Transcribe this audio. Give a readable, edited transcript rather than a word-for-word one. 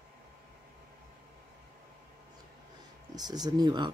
This is a new